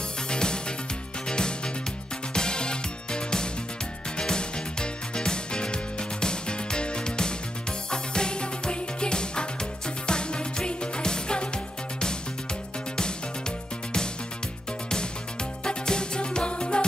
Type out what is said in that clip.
Afraid of waking up to find my dream has gone. But till tomorrow.